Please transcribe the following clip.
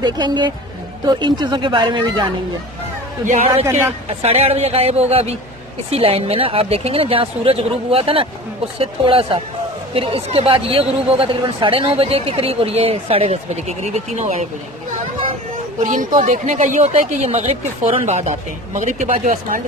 देखेंगे तो इन चीज़ों के बारे में भी जानेंगे। तो ये 8:30 बजे गायब होगा अभी इसी लाइन में ना, आप देखेंगे ना जहाँ सूरज गुरूब हुआ था ना उससे थोड़ा सा, फिर इसके बाद ये गुरूब होगा तकरीबन 9:30 बजे के करीब और ये 10:30 बजे के करीब, ये तीनों गायब हो जाएंगे। और इनको देखने का ये होता है कि ये मगरिब के फ़ौरन बाद आते हैं, मगरिब के बाद जो आसमान।